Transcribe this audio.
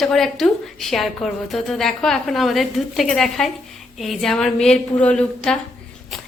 করে একটু শেয়ার করব। তো তো দেখো, এখন আমাদের দূর থেকে দেখাই, এই যে আমার মেয়ের পুরো লুকটা।